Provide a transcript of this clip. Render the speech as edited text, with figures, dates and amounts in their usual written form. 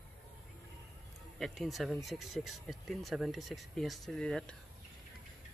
1876 EST date.